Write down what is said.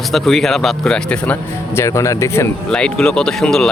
অবস্থা খুবই খারাপ, রাত করে আসতেছে না, যার কারণে। আর দেখছেন লাইটগুলো কত সুন্দর।